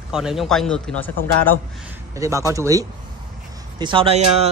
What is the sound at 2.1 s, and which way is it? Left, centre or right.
Speech, centre.